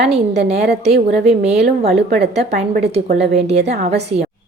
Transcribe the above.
இந்த நேரத்தை உறவை மேலும் வலுப்படுத்த பயன்படுத்தி கொள்ள வேண்டியது அவசியம்.